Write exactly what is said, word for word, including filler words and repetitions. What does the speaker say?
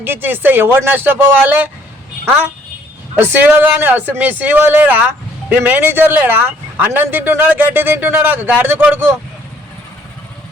తగ్గించి ఇస్తే ఎవడు నష్టపోవాలి? సీఓ కానీ, మీ సీఓ లేడా? మీ మేనేజర్ లేడా? అన్నం తింటున్నాడు, గడ్డి తింటున్నాడా గాడిద కొడుకు?